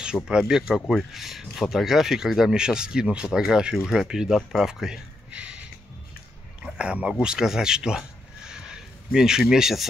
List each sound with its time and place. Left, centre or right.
0.0 s speech: centre
5.3 s music: right
6.6 s speech: right
8.5 s a sound: centre
9.4 s speech: centre